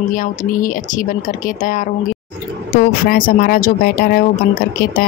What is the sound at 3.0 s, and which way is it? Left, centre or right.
Speech, left.